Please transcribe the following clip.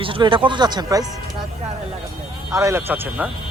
বিশেষ করে এটা কত যাচ্ছেন প্রাইস? 2.5 লাখ চাচ্ছেন না?